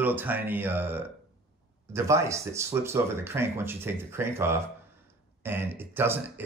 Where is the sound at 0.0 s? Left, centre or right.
Centre.